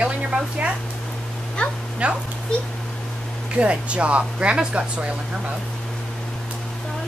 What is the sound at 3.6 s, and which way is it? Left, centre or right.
Speech, centre.